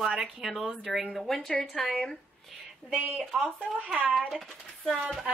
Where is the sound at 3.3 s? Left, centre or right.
Centre.